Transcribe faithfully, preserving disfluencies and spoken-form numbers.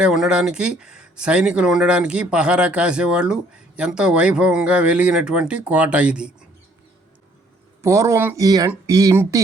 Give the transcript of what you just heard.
ఉండడానికి, సైనికులు ఉండడానికి, పహారా కాసేవాళ్ళు, ఎంతో వైభవంగా వెలిగినటువంటి కోట ఇది. పూర్వం ఈ ఈ ఇంటి.